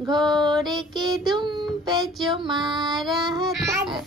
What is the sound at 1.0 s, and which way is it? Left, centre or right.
Child singing, centre.